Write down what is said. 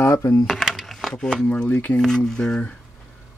And a couple of them are leaking their